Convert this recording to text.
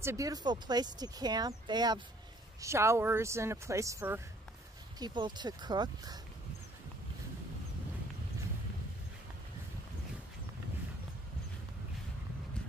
It's a beautiful place to camp. They have showers and a place for people to cook.